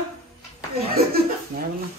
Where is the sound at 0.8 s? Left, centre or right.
Right.